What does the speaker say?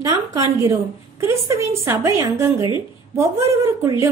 நாம் காண்கிறோம். கிறிஸ்துவின் சபை அங்கங்கள் ஒவ்வொருவருக்குள்ளும்.